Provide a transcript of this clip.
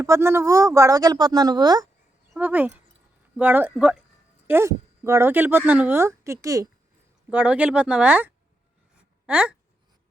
వెళ్ళిపోతున్నావు నువ్వు? గొడవకి వెళ్ళిపోతున్నావు నువ్వు? బాబాయ్, గొడవ ఏ గొడవకి వెళ్ళిపోతున్నావు నువ్వు? కిక్కి, గొడవకి వెళ్ళిపోతున్నావా? ఆ?